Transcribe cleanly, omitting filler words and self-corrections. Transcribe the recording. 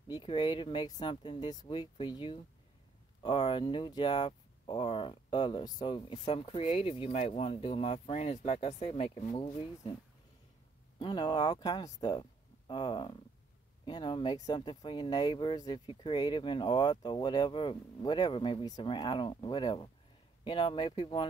Be creative. Make something this week for you or a new job or others. So some creative you might want to do. My friend is, like I said, making movies and, you know, all kind of stuff. You know, make something for your neighbors if you're creative in art or whatever, maybe some, I don't, whatever. You know, maybe people want